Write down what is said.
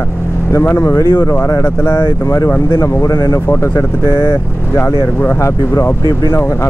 இந்த மாதிரி நம்ம வெளியூர் வர இடத்துல இந்த மாதிரி வந்து நம்ம கூட நின்று ஃபோட்டோஸ் எடுத்துகிட்டு ஜாலியாக இருக்கு bro, happy bro அப்படி இப்படின்னு அவங்க 4